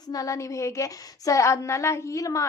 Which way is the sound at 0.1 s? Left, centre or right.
Left.